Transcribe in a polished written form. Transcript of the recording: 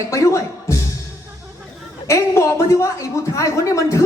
ไปด้วย เอ็งบอกมาที่ว่าไอ้ผู้ชายคนนี้มันชื่อ